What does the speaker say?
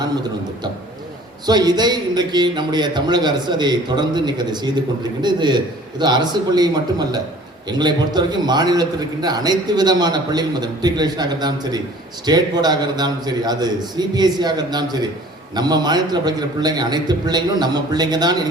முதல்வன் திட்டம். ஸோ இதை இன்றைக்கு நம்முடைய தமிழக அரசு அதை தொடர்ந்து இன்றைக்கு அதை செய்து கொண்டிருக்கின்றது. இது அரசு பள்ளியை மட்டுமல்ல, எங்களை பொறுத்த வரைக்கும் மாநிலத்தில் இருக்கின்ற அனைத்து விதமான பள்ளிகளும், அது மெட்ரிகுலேஷனாக இருந்தாலும் சரி, ஸ்டேட் போர்டாக இருந்தாலும் சரி, அது சிபிஎஸ்சியாக இருந்தாலும் சரி, நம்ம மாநிலத்தில் படிக்கிற பிள்ளைங்க அனைத்து பிள்ளைங்களும் நம்ம பிள்ளைங்க தான்.